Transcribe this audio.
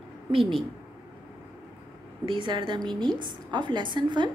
Meaning. These are the meanings of lesson 1.